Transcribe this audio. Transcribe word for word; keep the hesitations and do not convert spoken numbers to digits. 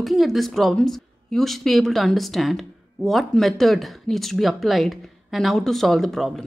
Looking at these problems, you should be able to understand what method needs to be applied and how to solve the problem.